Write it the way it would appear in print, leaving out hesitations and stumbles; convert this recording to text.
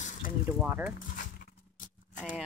which I need to water.